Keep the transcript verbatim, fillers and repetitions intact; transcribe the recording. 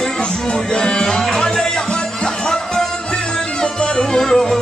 جودة علي عد حبات المطر.